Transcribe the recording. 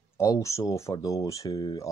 Also, for those who